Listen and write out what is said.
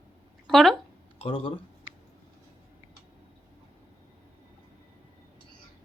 করো। করো করো।